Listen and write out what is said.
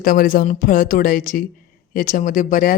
शेतामध्ये जाऊन फळं तोडायची. याच्यामध्ये बऱ्याच.